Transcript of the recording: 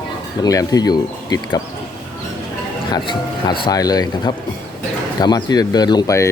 โรงแรมที่อยู่ติดกับ หาดทรายเลยนะครับ สามารถที่จะเดินลงไป